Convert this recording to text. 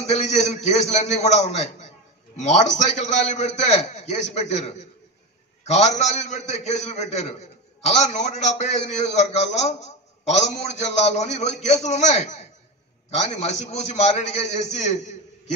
తెలియజేసిన కేసులన్నీ కూడా ఉన్నాయి. Motor cycle rally పెడితే కేసు పెట్టారు, కారు ర్యాలీలు పెడితే కేసులు పెట్టారు. అలా 175 నియోజకవర్గాల్లో 13 జిల్లాల్లోని ఈరోజు కేసులు ఉన్నాయి. కానీ మసిపూసి మారేడిగా చేసి.